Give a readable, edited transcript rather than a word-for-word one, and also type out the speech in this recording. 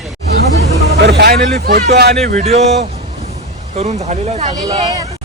तर finally photo आणि video करून झालेला आहे सगळा.